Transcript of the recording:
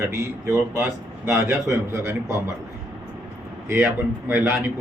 जवळपास 10,000 स्वयंसेवकांनी फॉर्म भरला आहे. ते आपण महिला आणि